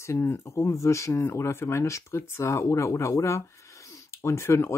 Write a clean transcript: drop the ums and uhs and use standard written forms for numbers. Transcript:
Bisschen rumwischen oder für meine Spritzer oder, oder, oder. Und für einen